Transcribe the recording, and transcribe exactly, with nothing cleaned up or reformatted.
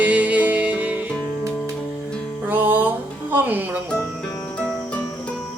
ร้องระงม